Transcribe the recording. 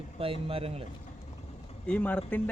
Pine മരങ്ങൾ. ഈ മരത്തിന്റെ.